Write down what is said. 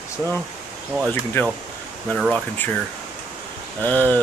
So, well, as you can tell, I'm in a rocking chair.